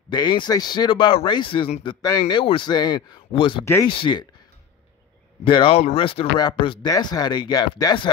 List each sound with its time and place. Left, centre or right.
0.1 s a man's voice: centre
5.4 s speech: centre